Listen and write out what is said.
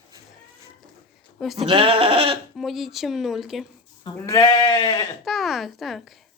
Ось такі мої чимнульки. Так.